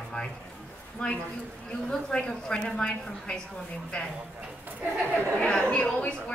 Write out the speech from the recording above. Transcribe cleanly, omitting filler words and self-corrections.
Mike. Mike, you look like a friend of mine from high school named Ben. Yeah, he always wore.